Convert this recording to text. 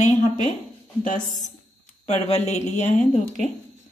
यहाँ पे 10 परवल ले लिया है धो के।